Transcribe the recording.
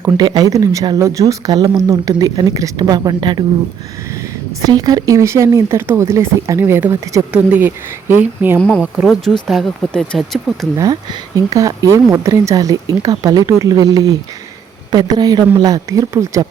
కుంటే 5 నిమిషాల్లో జ్యూస్ కళ్ళ ముందు ఉంటుంది అని కృష్ణబాబు అంటాడు. శ్రీకర్ ఈ విషయాన్ని ఇంతటితో వదిలేసి అని వేదవతి చెప్తుంది. ఏ మీ అమ్మ ఒక్కరోజు జ్యూస్ తాగకపోతే చచ్చిపోతుందా? ఇంకా ఏం ముద్రించాలి? ఇంకా పల్లెటూర్లు వెళ్ళి పెద్దరాయుడమ్మలా తీర్పులు.